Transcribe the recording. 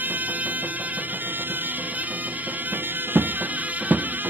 (no speech)